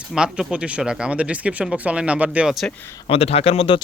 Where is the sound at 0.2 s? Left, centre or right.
Centre.